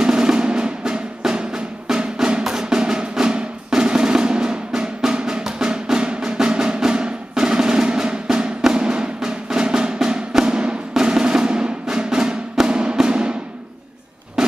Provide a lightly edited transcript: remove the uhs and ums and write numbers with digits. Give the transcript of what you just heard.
(no speech)